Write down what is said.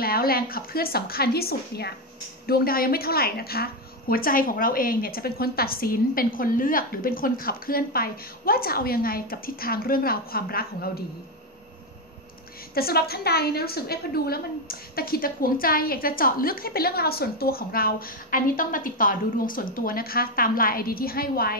แล้วแรงขับเคลื่อนสำคัญที่สุดเนี่ย ดวงดาวยังไม่เท่าไหร่นะคะ หัวใจของเราเองเนี่ยจะเป็นคนตัดสินเป็นคนเลือกหรือเป็นคนขับเคลื่อนไป ว่าจะเอายังไงกับทิศทางเรื่องราวความรักของเราดี แต่สำหรับท่านใดนะรู้สึกเอ๊ะพอดูแล้วมันตะขิดตะขวงใจอยากจะเจาะลึกให้เป็นเรื่องราวส่วนตัวของเรา อันนี้ต้องมาติดต่อดูดวงส่วนตัวนะคะ ตาม LINE ID ที่ให้ไว้